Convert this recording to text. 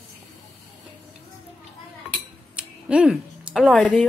อร่อยดี